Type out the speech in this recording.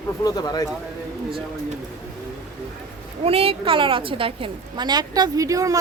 ফুলতে বাড়াই দিবে। অনেক কালার আছে দেখেন, মানে একটা ভিডিওর।